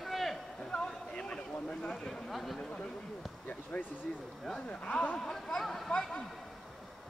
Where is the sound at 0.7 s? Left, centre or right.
Left.